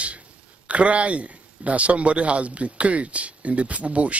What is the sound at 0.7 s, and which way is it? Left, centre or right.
Speech, right.